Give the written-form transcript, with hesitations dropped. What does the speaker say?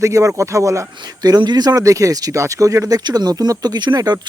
গিয়ে আবার কথা বলা, তো এরকম জিনিস আমরা দেখে এসেছি। তো আজকেও যেটা দেখছো এটা নতুনত্ব কিছু না, এটা হচ্ছে।